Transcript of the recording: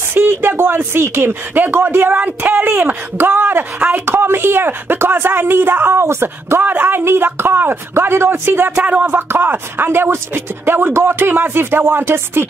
Seek, they go and seek him. They go there and tell him, God, I come here because I need a house. God, I need a car. God, you don't see that I don't have a car. And they would go to him as if they want to stick.